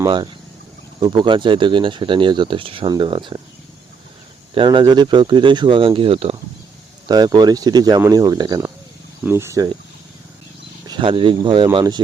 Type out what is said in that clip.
আমার উপকার চাইতো কিনা সেটা নিয়ে যথেষ্ট সন্দেহ আছে। কেননা যদি প্রকৃতই শুভাকাঙ্ক্ষী হতো, তবে পরিস্থিতি যেমনই হোক না কেন নিশ্চয়ই শারীরিকভাবে মানসিক।